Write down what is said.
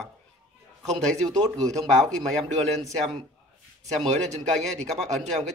không thấy YouTube gửi thông báo khi mà em đưa lên xem mới lên trên kênh ấy, thì các bác ấn cho em cái.